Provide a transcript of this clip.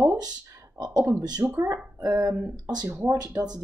Boos op een bezoeker als hij hoort dat